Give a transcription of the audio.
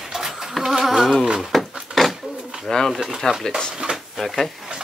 Ooh. Round little tablets. Okay.